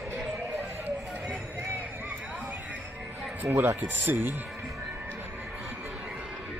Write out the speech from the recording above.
From what I could see.